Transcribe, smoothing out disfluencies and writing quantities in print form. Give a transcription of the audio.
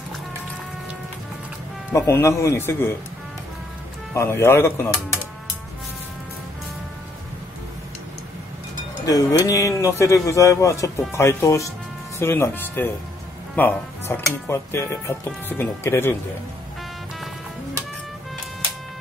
まあこんな風にすぐ柔らかくなるんで。で、上に乗せる具材はちょっと解凍するなりして、まあ先にこうやってやっとくとすぐ乗っけれるんで。